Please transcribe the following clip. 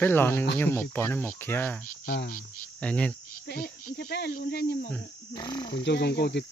Peb los nws yeej maum pom nej maum khiav. À. Nên Kuv ncauj zoo nkauj tiag.